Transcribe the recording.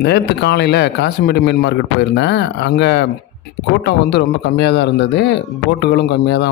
நேற்று காலையில் காசிமேடு மீன் மார்க்கெட் போயிருந்தேன். அங்கே கூட்டம் வந்து ரொம்ப கம்மியாக தான் இருந்தது. போட்டுகளும் கம்மியாக தான்.